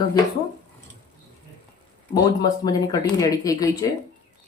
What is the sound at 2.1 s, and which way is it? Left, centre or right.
Speech, centre.